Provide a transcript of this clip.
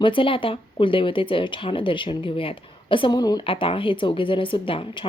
मग चला आता कुलदैवतेचं छान दर्शन घेऊयात असं म्हणून आता हे चौघेजणंसुद्धा छान.